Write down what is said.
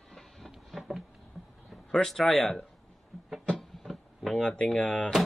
First trial ng ating